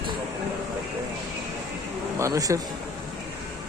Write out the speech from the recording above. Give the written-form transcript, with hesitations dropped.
মানুষের।